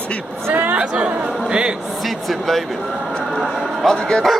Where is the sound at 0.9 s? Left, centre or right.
Right.